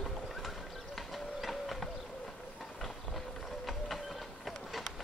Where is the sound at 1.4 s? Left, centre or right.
Centre.